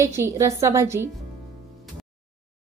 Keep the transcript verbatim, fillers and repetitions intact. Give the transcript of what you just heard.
याची रस्सा भाजी.